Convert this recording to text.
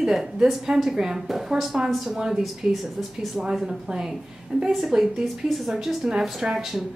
That this pentagram corresponds to one of these pieces. This piece lies in a plane. And basically, these pieces are just an abstraction.